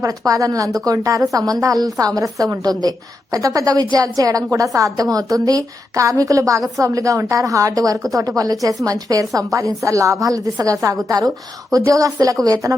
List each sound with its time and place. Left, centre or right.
0.0 s a woman's voice: right